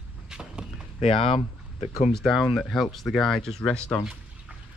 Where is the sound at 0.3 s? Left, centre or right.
Centre.